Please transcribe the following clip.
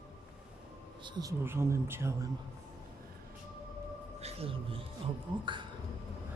Ze złożonym ciałem siezły obok.